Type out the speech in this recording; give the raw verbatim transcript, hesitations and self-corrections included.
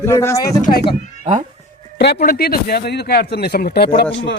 काय का? हा. ट्रायपॉड तिथंच आहे आता, इथं काय अडचण नाही. समजा ट्रायपॉड आपण.